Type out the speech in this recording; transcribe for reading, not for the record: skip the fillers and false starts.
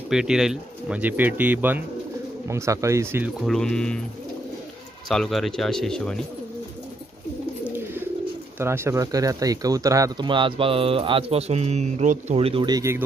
पेटी राहील, म्हणजे पेटी बंद, मग सकाळी सील खोलून चालू करायची अशा हिशोबाने. तर अशा प्रकारे आता हे कबूतर आहे. आता तुम्हाला आजपासून रोज थोडी थोडी एक एक.